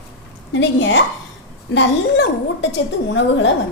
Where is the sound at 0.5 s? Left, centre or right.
Left.